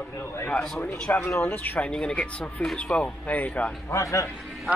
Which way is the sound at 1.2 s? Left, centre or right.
Left.